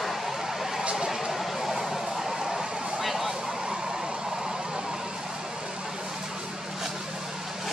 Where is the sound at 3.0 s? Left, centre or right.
Centre.